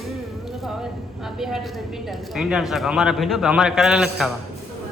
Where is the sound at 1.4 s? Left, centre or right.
Centre.